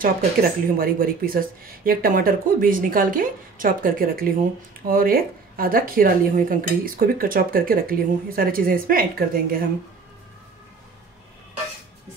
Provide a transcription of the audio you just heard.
Chop करके रख ली हूँ बारीक बारीक पीसेस। एक टमाटर को बीज निकाल के चॉप करके रख ली हूँ और एक आधा खीरा ली हूँ, एक कंकड़ी, इसको भी चॉप करके रख ली हूँ। ये सारी चीज़ें इसमें ऐड कर देंगे हम।